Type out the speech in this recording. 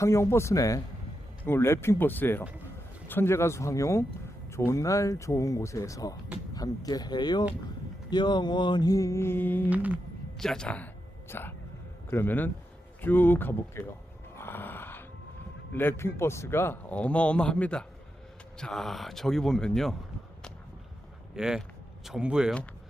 황영 버스네. 이거 래핑 버스예요. 천재 가수 황영웅, 좋은 날 좋은 곳에서 함께 해요 영원히. 짜잔. 자, 그러면은 쭉 가볼게요. 아, 래핑 버스가 어마어마합니다. 자, 저기 보면요, 예, 전부예요.